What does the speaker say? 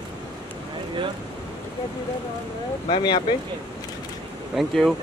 Ma'am यहाँ पे। Thank you.